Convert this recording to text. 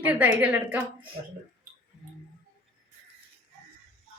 ധൈര്യം എടുക്കാം.